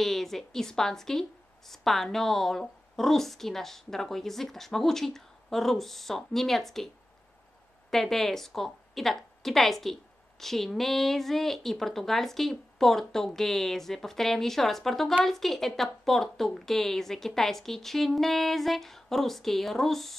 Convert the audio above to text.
Испанский spagnolo. Русский наш дорогой язык, наш могучий russo. Немецкий tedesco. Итак, китайский cinese и португальский portuguese. Повторяем еще раз. Португальский — это portuguese, китайский cinese, русский russo.